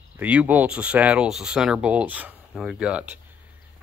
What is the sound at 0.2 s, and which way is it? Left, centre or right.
Speech, centre.